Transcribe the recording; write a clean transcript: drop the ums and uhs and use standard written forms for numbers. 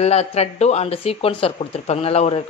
நல்லா த்ரெட்டும் and sequence work கொடுத்துருப்பாங்க. நல்லா ஒரு